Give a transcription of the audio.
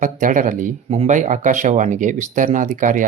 72ರಲ್ಲಿ ಮುಂಬೈ ಆಕಾಶವಾಣಿಗೆ ವಿಸ್ತರಣಾಧಿಕಾರಿಯಾಗಿ.